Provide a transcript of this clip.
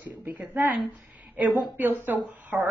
Because then it won't feel so hard.